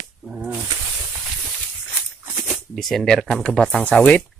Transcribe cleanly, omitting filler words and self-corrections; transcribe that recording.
Nah, disenderkan ke batang sawit.